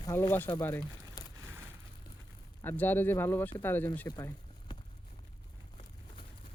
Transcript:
ভালোবাসা বাড়ে, আর যারে যে ভালোবাসে তারে যেন সে পায়।